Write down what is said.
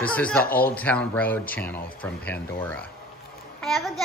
This is the Old Town Road channel from Pandora. I have a